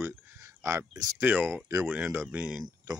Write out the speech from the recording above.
It would end up being the